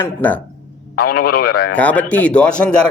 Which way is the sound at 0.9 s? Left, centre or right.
Left.